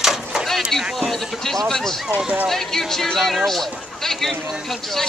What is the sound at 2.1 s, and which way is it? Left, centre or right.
Speech, right.